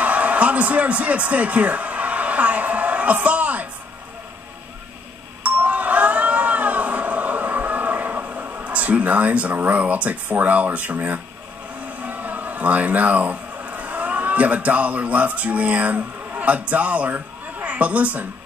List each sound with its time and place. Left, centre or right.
0.0 s speech: right
5.4 s doorbell: right
12.0 s a man's voice: right